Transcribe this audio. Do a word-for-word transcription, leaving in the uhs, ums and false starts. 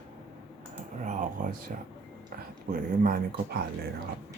เราก็จะ เปิดขึ้นมานี่ก็ผ่านเลยนะครับ